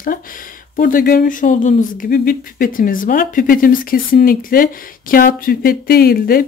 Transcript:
Burada görmüş olduğunuz gibi bir pipetimiz var. Pipetimiz kesinlikle kağıt pipet değil de